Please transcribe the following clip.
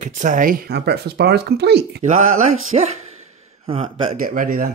Could say our breakfast bar is complete. You like that, Lace? Yeah? All right, better get ready then.